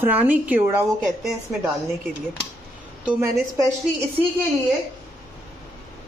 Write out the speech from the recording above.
रानी केवड़ा वो कहते हैं इसमें डालने के लिए, तो मैंने स्पेशली इसी के लिए।